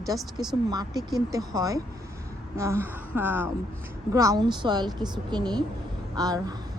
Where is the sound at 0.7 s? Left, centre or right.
Centre.